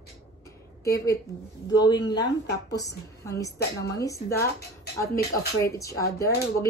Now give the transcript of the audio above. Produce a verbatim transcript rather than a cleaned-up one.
Keep it going lang, tapos mangisda ng mangisda at make a friend each other. Wag.